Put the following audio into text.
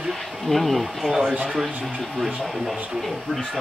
All those trees that you've recently installed.